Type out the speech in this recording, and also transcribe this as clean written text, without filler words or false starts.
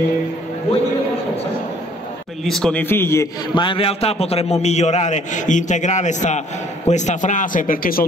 Vuoi dire qualcosa? Seppelliscono i figli, ma in realtà potremmo migliorare, integrare questa frase, perché sono